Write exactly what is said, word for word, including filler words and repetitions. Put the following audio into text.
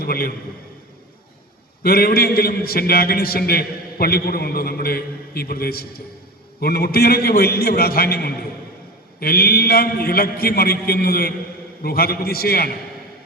പള്ളിയുണ്ട്? വേറെ എവിടെയെങ്കിലും സെൻറ്റ് ആഗ്നസിന്റെ പള്ളിക്കൂടമുണ്ടോ നമ്മുടെ ഈ പ്രദേശത്ത്? അതുകൊണ്ട് മുട്ടുചിറയ്ക്ക് വലിയ പ്രാധാന്യമുണ്ട്. എല്ലാം ഇളക്കി മറിക്കുന്നത് റൂഹാദ് കുദിശയാണ്.